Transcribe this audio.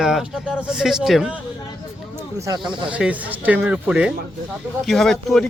System, সেই সিস্টেমের উপরে কিভাবে তৈরি।